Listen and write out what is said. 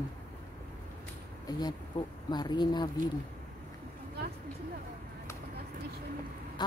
Ayan po, Marina Ville. Pag-asa sila, oh. Pag-asa station.